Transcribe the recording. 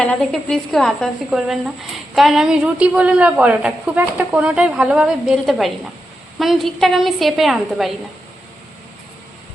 বেলা দেখে প্লিজ কেউ হাসাহাসি করবেন না, কারণ আমি রুটি বলুন বা পরোটা খুব একটা কোনোটাই ভালোভাবে বেলতে পারি না, মানে ঠিকঠাক আমি শেপে আনতে পারি না।